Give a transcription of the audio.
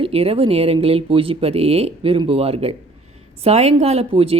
இரவு நேரங்களில் பூஜிப்பதையே விரும்புவார்கள். சாயங்கால பூஜை.